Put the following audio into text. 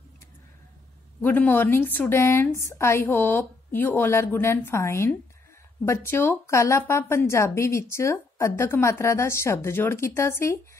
Good morning, students. I hope you all are good and fine. بچو، کل آپاں پنجابی وچ ادھک ماترا دا شبد جوڑ کیتا سی۔